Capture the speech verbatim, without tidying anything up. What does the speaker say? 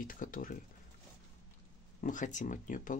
Который мы хотим от нее получить.